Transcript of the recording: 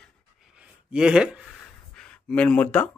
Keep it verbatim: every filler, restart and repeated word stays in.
ये है मेन मुद्दा।